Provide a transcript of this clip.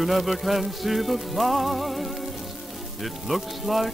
You never can see the flowers. It looks like.